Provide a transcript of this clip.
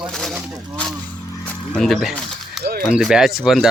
ಒಂದು ಬ್ಯಾಚ್ ಬಂದು.